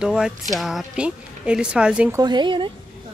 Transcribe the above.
Do WhatsApp. Eles fazem correio, né?